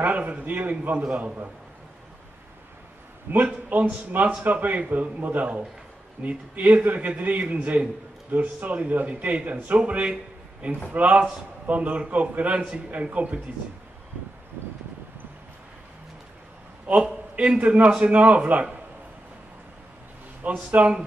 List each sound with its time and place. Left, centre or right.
0.0 s a man's voice: right
3.3 s a man's voice: right
16.8 s a man's voice: right
20.4 s a man's voice: right